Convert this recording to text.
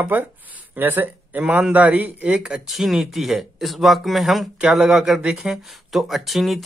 पर जैसे ईमानदारी एक अच्छी नीति है, इस वाक्य में हम क्या लगाकर देखें तो अच्छी नीति।